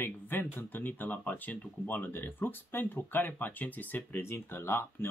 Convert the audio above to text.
Frecvent întâlnită la pacientul cu boală de reflux, pentru care pacienții se prezintă la